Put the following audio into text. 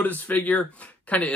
Figure kind of